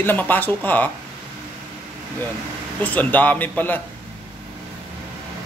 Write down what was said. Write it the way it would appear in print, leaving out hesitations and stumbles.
Lang mapasok ka ha. Yan. Tapos ang dami pala.